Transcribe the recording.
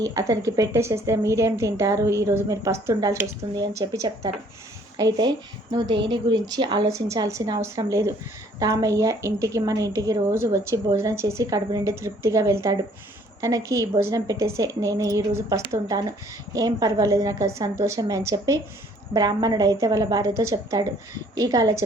అతనికి పెట్టేసేస్తే మీరేం తింటారు, ఈరోజు మీరు పస్తుండాల్సి వస్తుంది అని చెప్పి చెప్తారు. అయితే నువ్వు దేని గురించి ఆలోచించాల్సిన అవసరం లేదు. రామయ్య ఇంటికి మన ఇంటికి రోజు వచ్చి భోజనం చేసి కడుపు నిండి తృప్తిగా వెళ్తాడు. తనకి భోజనం పెట్టేసే నేను ఈరోజు పస్తుంటాను, ఏం పర్వాలేదు, నాకు అది సంతోషమే అని చెప్పి బ్రాహ్మణుడైతే వాళ్ళ భార్యతో చెప్తాడు. ఇక అలా.